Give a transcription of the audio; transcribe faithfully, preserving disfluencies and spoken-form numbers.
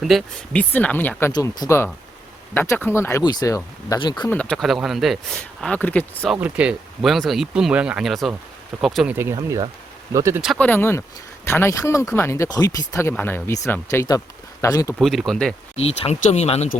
근데 미스남은 약간 좀 구가 납작한 건 알고 있어요. 나중에 크면 납작하다고 하는데 아 그렇게 썩 그렇게 모양새가 이쁜 모양이 아니라서 좀 걱정이 되긴 합니다. 근데 어쨌든 착과량은 다나 향만큼 아닌데 거의 비슷하게 많아요. 미스남. 제가 이따 나중에 또 보여드릴 건데 이 장점이 많은 종.